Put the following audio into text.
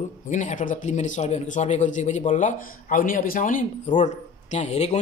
हो किन? After the preliminary survey भनेको सर्वे गरिसकेपछि बल्ल आउने अफिसमा आउने, रोड त्यहाँ हेरेको।